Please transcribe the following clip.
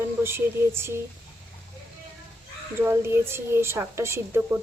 বসিয়ে দিয়েছি, জল দিয়েছি এই শাকটা সিদ্ধ করতে।